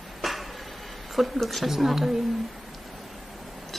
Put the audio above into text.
Gefunden, gefressen hat er ihn.